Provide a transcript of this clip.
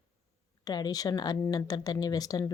Tradition आणि नंतर त्यांनी वेस्टर्न.